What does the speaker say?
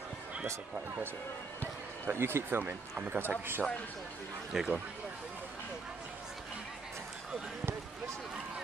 That's quite impressive. But you keep filming, I'm gonna go take a shot. Yeah, go on.